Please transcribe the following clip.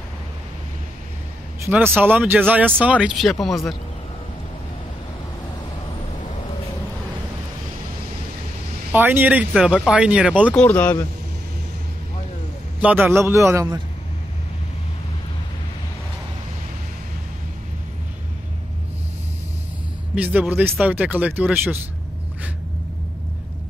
Şunlara sağlam bir ceza yazsa var ya, hiçbir şey yapamazlar. Aynı yere gittiler bak, aynı yere. Balık orada abi. Ladarla buluyor adamlar. Biz de burada istavrit yakalayıp uğraşıyoruz.